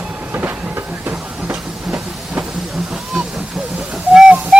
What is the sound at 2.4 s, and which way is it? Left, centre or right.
Vehicle, right.